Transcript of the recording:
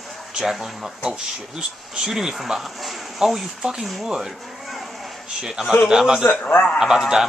Jacqueline. Oh shit, who's shooting me from behind? Oh, you fucking would. Shit, I'm about to die. I'm about to die.